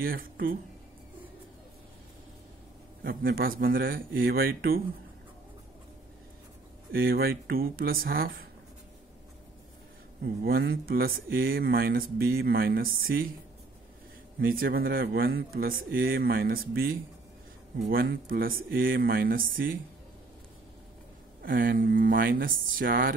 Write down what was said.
F2 अपने पास बन रहा है a by 2 a by 2 plus half 1 plus a minus b minus c, नीचे बन रहा है 1 plus a minus b 1 plus a minus c and minus 4।